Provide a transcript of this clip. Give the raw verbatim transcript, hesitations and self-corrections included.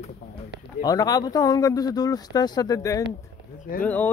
Oh, nakaabot ako hanggang doon sa dulo sa, sa dead end. Doon, oh.